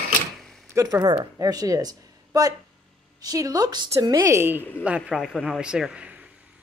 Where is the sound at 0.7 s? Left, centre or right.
Right.